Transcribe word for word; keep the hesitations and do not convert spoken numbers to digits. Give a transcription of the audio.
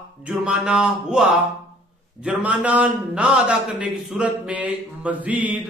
जुर्माना हुआ। जुर्माना ना अदा करने की सूरत में मजीद।